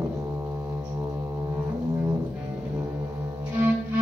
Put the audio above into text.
(no speech)